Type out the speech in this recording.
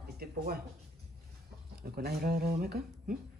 តិចទៀតពុះហើយកូនឯងរើរើមិនកូន?